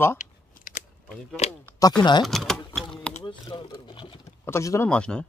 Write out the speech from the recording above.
Ani to ne. Taky ne? Já teďka vůbec to neberu. A takže to nemáš, ne?